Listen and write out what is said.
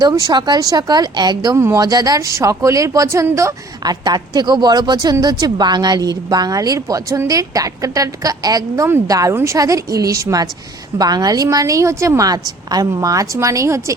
একদম সকাল সকাল একদম মজাদার, সকলের পছন্দ, আর তার থেকেও বড় পছন্দ হচ্ছে বাঙালির পছন্দের টাটকা টাটকা একদম দারুণ স্বাদের ইলিশ মাছ। বাঙালি মানেই হচ্ছে মাছ, আর মাছ মানেই হচ্ছে।